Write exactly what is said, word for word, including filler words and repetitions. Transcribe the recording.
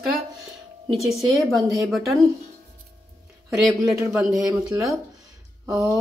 का नीचे से बंद है बटन, रेगुलेटर बंद है मतलब। और।